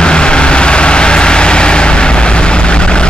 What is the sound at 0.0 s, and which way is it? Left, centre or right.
Vehicle, left.